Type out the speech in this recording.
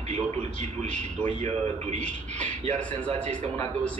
Pilotul, ghidul și doi turiști, iar senzația este una deosebită.